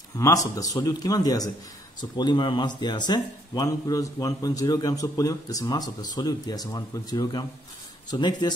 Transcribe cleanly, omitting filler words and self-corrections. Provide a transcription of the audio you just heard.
Mass of the solute কিমান দিয়া আছে? So polymer mass দিয়া আছে 1.0 grams of polymer. This mass of the solute দিয়া আছে 1.0 gram. So next দিয়া।